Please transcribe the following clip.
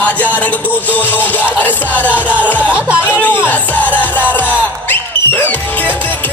आजा रंग तू दोनों का, अरे सारा रा रा। बहुत आगे। सारा रा रा। देखे।